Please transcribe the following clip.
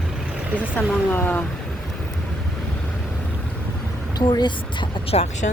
Isa sa mga tourist attraction.